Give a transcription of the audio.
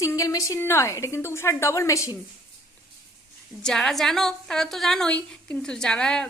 Single machine নয়, এটা কিন্তু উষার ডবল মেশিন। যারা জানো তারা তো জানোই, কিন্তু যারা